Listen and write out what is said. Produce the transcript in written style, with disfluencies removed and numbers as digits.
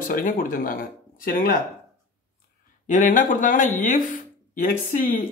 வரைக்கும் கொடுத்துருந்தாங்க. சரிங்களா? இதில் என்ன கொடுத்தாங்கன்னா, if X.